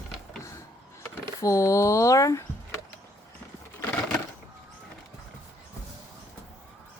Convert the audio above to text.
4.